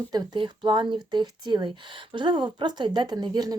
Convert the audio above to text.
Тих планів, тих цілей. Можливо, ви просто йдете невірним.